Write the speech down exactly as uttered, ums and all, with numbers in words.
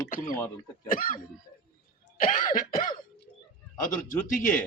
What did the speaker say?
ಉತ್ತಮವಾದಂಥ ಕೆಲಸ ನಡೀತಾ ಇದೆ. ಅದ್ರ ಜೊತೆಗೆ.